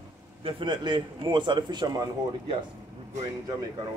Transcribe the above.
Definitely, most of the fishermen how the gas going in Jamaica now.